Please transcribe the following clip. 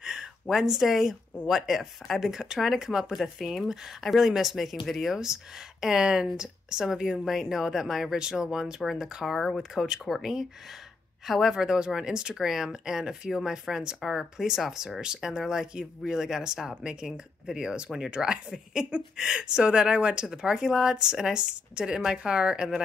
Wednesday, what if? I've been trying to come up with a theme. I really miss making videos, and some of you might know that my original ones were in the car with Coach Courtney. However, those were on Instagram, and a few of my friends are police officers, and they're like, you've really got to stop making videos when you're driving. So then I went to the parking lots, and I did it in my car, and then